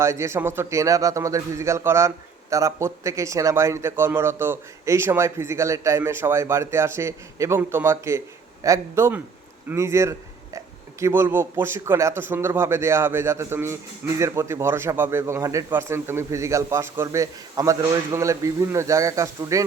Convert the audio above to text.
যে সমস্ত ট্রেনাররা তোমাদের ফিজিক্যাল করান, তারা প্রত্যেকেই সেনাবাহিনীতে কর্মরত। এই সময় ফিজিক্যালের টাইমে সবাই বাড়িতে আসে এবং তোমাকে একদম নিজের, কি বলবো, প্রশিক্ষণ এত সুন্দরভাবে দেওয়া হবে যাতে তুমি নিজের প্রতি ভরসা পাবে এবং 100% তুমি ফিজিক্যাল পাস করবে। আমাদের ওয়েস্ট বেঙ্গলের বিভিন্ন জায়গাকার স্টুডেন্ট।